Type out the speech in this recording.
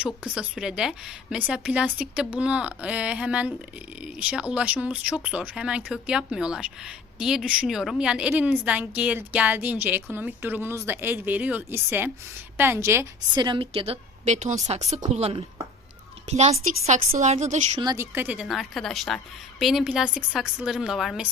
Çok kısa sürede. Mesela plastikte bunu hemen ulaşmamız çok zor. Hemen kök yapmıyorlar diye düşünüyorum. Yani elinizden geldiğince ekonomik durumunuz da el veriyor ise bence seramik ya da beton saksı kullanın. Plastik saksılarda da şuna dikkat edin arkadaşlar. Benim plastik saksılarım da var.